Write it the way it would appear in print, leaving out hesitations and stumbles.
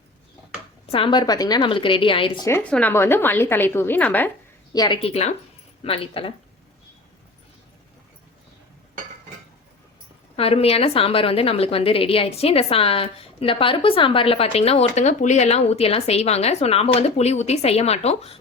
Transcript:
சாம்பார் பார்த்திங்கன்னா நம்மளுக்கு ரெடி ஆயிடுச்சு. ஸோ நம்ம வந்து மல்லித்தழை தூவி நம்ம இறக்கிக்கலாம். மல்லித்தழை அருமையான சாம்பார் வந்து நம்மளுக்கு வந்து ரெடி ஆயிடுச்சு. இந்த பருப்பு சாம்பாரில் பார்த்தீங்கன்னா ஒருத்தங்க புளியெல்லாம் ஊற்றியெல்லாம் செய்வாங்க. ஸோ நாம் வந்து புளி ஊற்றி செய்ய மாட்டோம்.